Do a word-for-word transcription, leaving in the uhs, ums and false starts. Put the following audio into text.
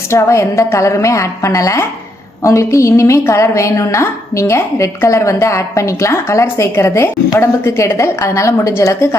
எக்ஸ்ட்ராவாக எந்த கலருமே ஆட் பண்ணலை. உங்களுக்கு இன்னுமே கலர் வேணும்னா நீங்கள் ரெட் கலர் வந்து ஆட் பண்ணிக்கலாம். கலர் சேர்க்கறது உடம்புக்கு கெடுதல். அதனால முடிஞ்ச அளவுக்கு.